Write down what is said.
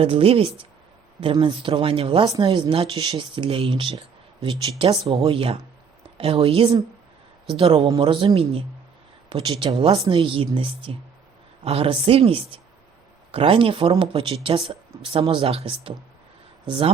Вередливість – демонстрування власної значущості для інших, відчуття свого «я». Егоїзм в здоровому розумінні – почуття власної гідності. Агресивність – крайня форма почуття самозахисту.